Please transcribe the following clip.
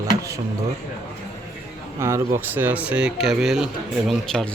সুন্দর। আর বক্সে আছে কেবল এবং চার্জার।